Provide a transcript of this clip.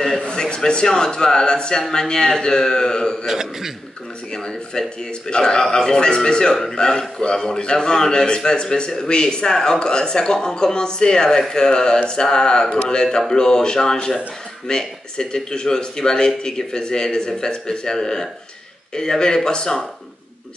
Les expressions, tu vois, l'ancienne manière de, comment si chiama, gli effetti speciali. Avant effets spéciaux. Le numérique, quoi, avant les effets Avant les effets spéciaux. Oui, ça, on commençait avec ça quand le tableau change, mais c'était toujours Stivaletti qui faisait les effets spéciaux. Et il y avait les poissons.